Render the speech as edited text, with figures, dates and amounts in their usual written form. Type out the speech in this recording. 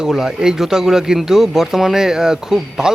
এই জুতাগুলো কিন্তু বর্তমানে খুব ভালো।